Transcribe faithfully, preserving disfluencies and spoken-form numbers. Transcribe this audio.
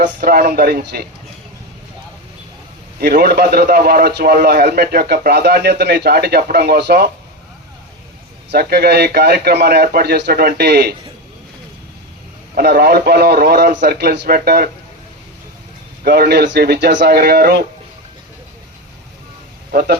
శిరస్త్రాణం ధరించి ఈ రోడ్డు భద్రతా వారోత్సవాల్లో హెల్మెట్ యొక్క ప్రాధాన్యతని చాటి చెప్పడం కోసం చక్కగా ఈ కార్యక్రమాన్ని ఏర్పాటు చేసినటువంటి మన రావులపాలెం rural circle inspector గౌరవనీయులు శ్రీ విద్యాసాగర్ గారు, కొత్త.